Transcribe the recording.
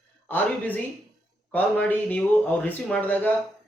Are you busy? ಕಾಲ್ ಮಾಡಿ ನೀವು ಅವ್ರು ರಿಸೀವ್ ಮಾಡಿದಾಗ.